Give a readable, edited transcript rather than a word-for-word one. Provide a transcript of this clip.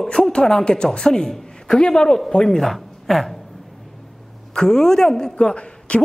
흉터가 남겠죠. 선이. 그게 바로 보입니다. 예. 거대한,